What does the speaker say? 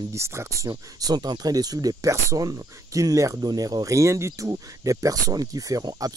Distraction. Ils sont en train de suivre des personnes qui ne leur donneront rien du tout, des personnes qui feront